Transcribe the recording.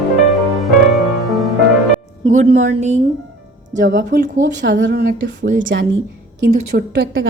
Good morning. জবা ফুল খুব সাধারণ একটা ফুল জানি, কিন্তু ছোট্ট একটা।